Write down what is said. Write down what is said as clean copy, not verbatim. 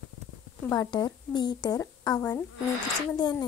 Butter, beater, අවන් මේ කිසිම දෙයක්.